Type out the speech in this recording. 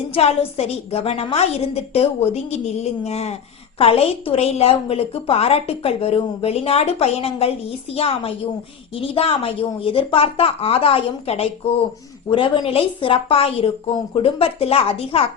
தெரிஞ்சாலும் சரி, கவனமா இருந்துட்டு ஒதுங்கி நில்லுங்க. கலைத்துறையில உங்களுக்கு பாராட்டுக்கள் வரும். வெளிநாடு பயணங்கள் ஈஸியா அமையும், இனிதா அமையும். எதிர்பார்த்த ஆதாயம் கிடைக்கும். உறவு நிலை சிறப்பா இருக்கும். குடும்பத்துல அதிக